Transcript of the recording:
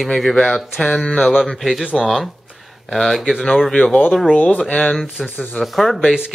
Maybe about 10, 11 pages long. It gives an overview of all the rules, and since this is a card-based